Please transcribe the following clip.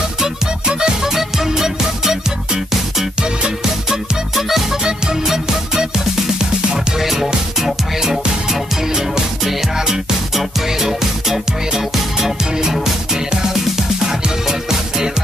No puedo, no puedo, no puedo esperar. No puedo, no puedo, no puedo esperar. La disco está cerrada.